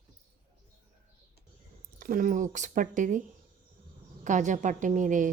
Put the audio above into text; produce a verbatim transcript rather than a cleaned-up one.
మనము ఉక్స్ పట్టిది కాజా పట్టి మీద.